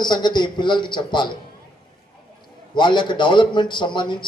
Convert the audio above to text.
సంగతి పిల్లలకి చెప్పాలి. వాళ్ళ యొక్క డెవలప్మెంట్ సంబంధించి.